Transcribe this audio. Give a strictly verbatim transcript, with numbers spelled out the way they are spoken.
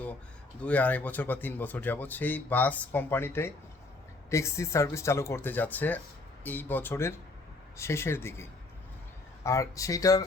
দুই আড়াই বছর বা তিন বছর যাবৎ, সেই বাস কোম্পানিটাই ট্যাক্সি সার্ভিস চালু করতে যাচ্ছে এই বছরের শেষের দিকে। আর সেইটার।